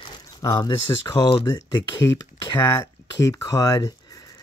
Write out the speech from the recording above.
This is called the Cape Cat Cape Cod.